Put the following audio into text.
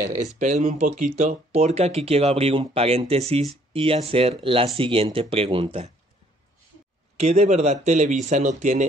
Espérenme un poquito porque aquí quiero abrir un paréntesis y hacer la siguiente pregunta. ¿Qué de verdad Televisa no tiene